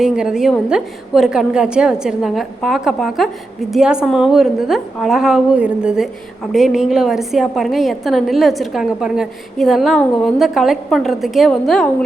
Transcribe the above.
அப்படிங்கிறதையும் வந்து ஒரு கண்காட்சியாக வச்சுருந்தாங்க. பார்க்க பார்க்க வித்தியாசமாகவும் இருந்தது, அழகாகவும் இருந்தது. அப்படியே நீங்களும் வரிசையாக பாருங்கள், எத்தனை நெல் வச்சுருக்காங்க பாருங்கள். இதெல்லாம் அவங்க வந்து கலெக்ட் பண்ணுறதுக்கே வந்து அவங்களுக்கு.